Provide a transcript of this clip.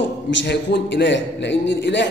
مش هيكون إله، لأن الإله.